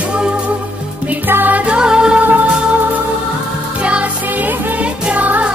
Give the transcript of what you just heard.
मिटा दो प्यासे हैं।